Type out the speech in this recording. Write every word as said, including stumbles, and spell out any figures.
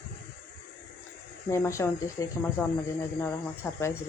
মে মাসের উনত্রিশ তারিখ আমার জন্মদিন, ওই দিন ওরা আমাকে সারপ্রাইজ।